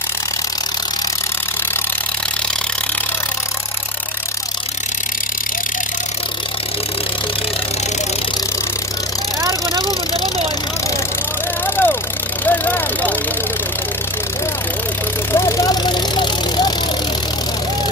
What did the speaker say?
यार को ना घूमने दे।